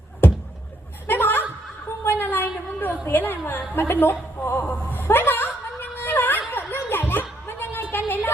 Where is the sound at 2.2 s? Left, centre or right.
Left.